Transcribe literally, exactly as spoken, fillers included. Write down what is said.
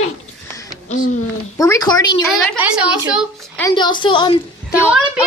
We're recording you. And, and also, and also, um, the, You want to be